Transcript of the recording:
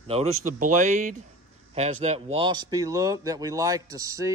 Notice the blade has that waspy look that we like to see.